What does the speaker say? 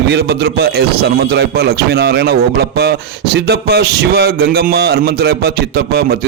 Veerabhadrappa, S Hanumantharayappa, Lakshminarayana, Obalappa, Siddappa, Shiva, Gangamma, Hanumantharayappa, Chittappa.